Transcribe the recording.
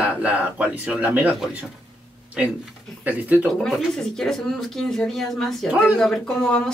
La coalición, la mega coalición? En el distrito. Tú me dices, si quieres, en unos 15 días más, ya te digo a ver cómo vamos.